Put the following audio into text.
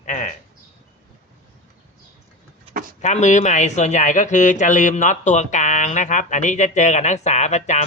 ถ้ามือใหม่ส่วนใหญ่ก็คือจะลืมน็อตตัวกลางนะครับ อันนี้จะเจอกับนักศึกษาประจำ